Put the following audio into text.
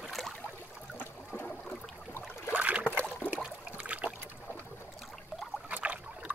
(no speech)